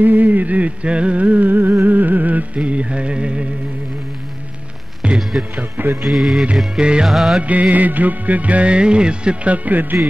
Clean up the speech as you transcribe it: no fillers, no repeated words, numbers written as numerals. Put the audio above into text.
चलती है। इस तकदीर के आगे झुक गए, इस तकदीर।